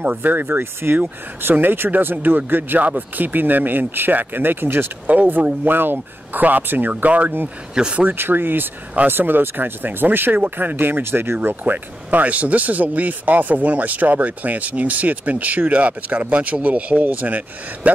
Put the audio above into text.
Or very, very few. So nature doesn't do a good job of keeping them in check, and they can just overwhelm crops in your garden, your fruit trees, some of those kinds of things. Let me show you what kind of damage they do real quick. All right, so this is a leaf off of one of my strawberry plants, and you can see it's been chewed up. It's got a bunch of little holes in it.